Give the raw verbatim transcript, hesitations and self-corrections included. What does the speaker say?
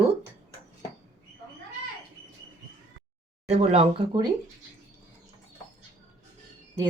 হলুদ দেবো, লঙ্কা কুড়ি। দিয়ে।